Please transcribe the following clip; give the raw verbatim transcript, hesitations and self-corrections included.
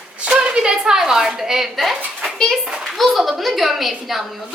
Şöyle bir detay vardı evde. Biz buzdolabını gömmeyi planlıyorduk.